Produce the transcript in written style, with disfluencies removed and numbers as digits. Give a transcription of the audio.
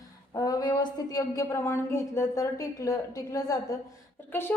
व्यवस्थित योग्य प्रमाण घेतलं तर टिकलं जातं. तर कशी